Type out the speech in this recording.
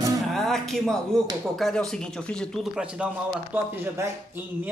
Ah, que maluco! O Cocada é o seguinte, eu fiz de tudo para te dar uma aula top Jedi em